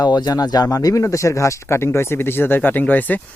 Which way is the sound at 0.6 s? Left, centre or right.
Left.